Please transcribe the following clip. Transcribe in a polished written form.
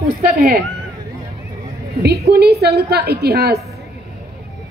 पुस्तक है भिक्खुनी संघ का इतिहास।